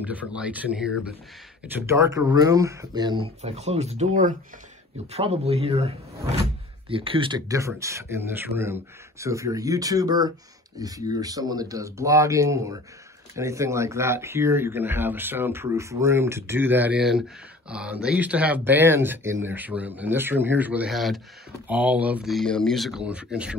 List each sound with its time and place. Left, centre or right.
0.0 s speech: centre